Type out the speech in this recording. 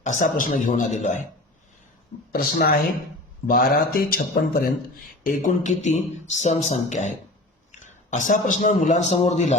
असा प्रश्न घेऊन आलेलो आहे. प्रश्न आहे, 12 ते 56 पर्यंत एकूण किती समसंख्या आहेत? असा प्रश्न मुलांसमोर दिला.